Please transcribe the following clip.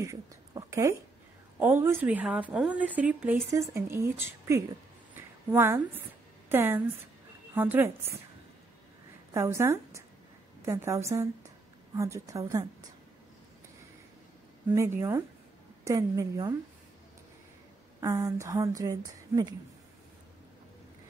Okay, always we have only three places in each period: ones, tens, hundreds, thousand, 10,000, 100,000, million, 10 million, and 100 million.